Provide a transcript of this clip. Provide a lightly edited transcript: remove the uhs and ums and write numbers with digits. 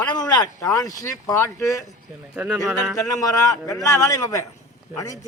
படமும் இல்லை, டான்ஸு, பாட்டு, தென்னை மரம், எல்லா வேலையும் பார்ப்பேன். அனைத்து.